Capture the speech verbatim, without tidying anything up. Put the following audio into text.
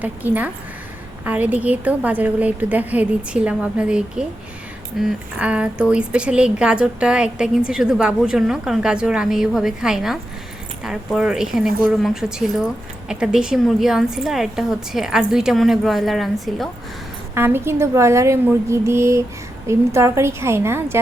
কিনা। আর এদিকে তো বাজারগুলো একটু দেখাই দিচ্ছিলাম আপনাদেরকে। তো স্পেশালি গাজরটা একটা কিনছি শুধু বাবুর জন্য, কারণ গাজর আমি ওইভাবে খাই না। তারপর এখানে গরুর মাংস ছিল, একটা দেশি মুরগিও আনছিল, আর একটা হচ্ছে আর দুইটা মনে হয় ব্রয়লার আনছিল। আমি কিন্তু ব্রয়লারের মুরগি দিয়ে এমনি তরকারি খাই না।